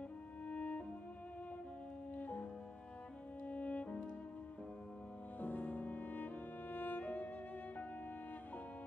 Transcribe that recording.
(no speech)